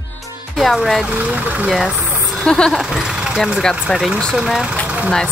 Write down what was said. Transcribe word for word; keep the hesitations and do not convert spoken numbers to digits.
We are ready. Yes. Wir haben sogar zwei Regenschirme. Nice.